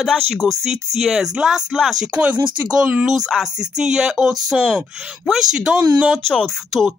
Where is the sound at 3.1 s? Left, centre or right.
Centre.